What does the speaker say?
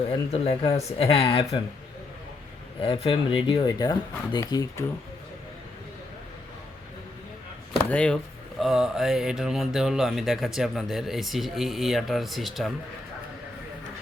এখানে তো লেখা আছে, হ্যাঁ, FM radio. এটা দেখি একটু। যাই হোক, এটার মধ্যে হলো আমি দেখাচ্ছি আপনাদের এই ইয়াটার সিস্টেম।